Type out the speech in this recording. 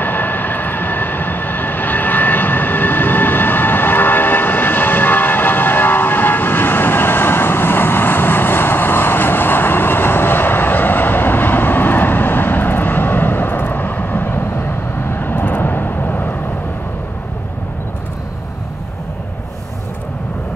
(no speech)